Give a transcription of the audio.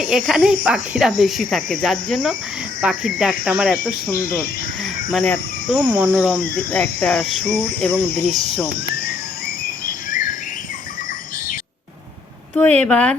এখানেই পাখিরা বেশি থাকে, যার জন্য পাখির ডাকটা আমার এত সুন্দর, মানে এত মনোরম একটা সুর এবং দৃশ্য। তো এবার